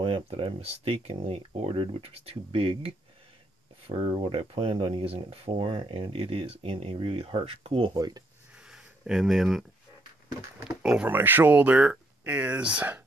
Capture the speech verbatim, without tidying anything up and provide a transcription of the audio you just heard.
Lamp that I mistakenly ordered, which was too big for what I planned on using it for, and it is in a really harsh cool white. And then over my shoulder is